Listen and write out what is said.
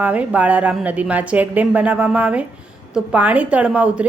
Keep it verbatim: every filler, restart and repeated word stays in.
આવે, બાળારામ નદીમાં ચેકડેમ બનાવવામાં આવે તો પાણી તળમાં ઉતરે.